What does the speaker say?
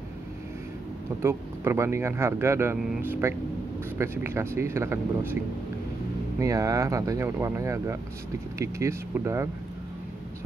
Untuk perbandingan harga dan spesifikasi silahkan di browsing. Ini ya, rantainya warnanya agak sedikit kikis, pudar.